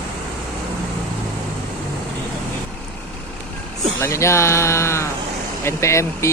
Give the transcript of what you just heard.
Selanjutnya NPM.